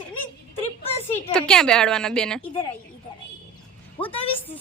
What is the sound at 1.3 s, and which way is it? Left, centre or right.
A woman's voice, centre.